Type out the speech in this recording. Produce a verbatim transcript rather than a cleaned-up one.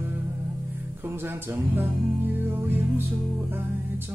Không gian trầm lắng như âu yếm du ai trong.